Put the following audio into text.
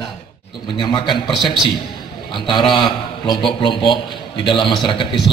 Untuk menyamakan persepsi antara kelompok-kelompok di dalam masyarakat Islam.